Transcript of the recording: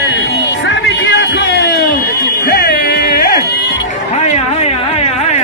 Sami Kioko. Hey. Haya, haya, haya, haya.